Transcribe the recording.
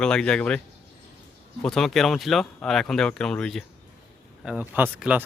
লাগছে একেবারে। প্রথমে কেরম ছিল আর এখন দেখো কেরম রয়েছে, ফার্স্ট ক্লাস।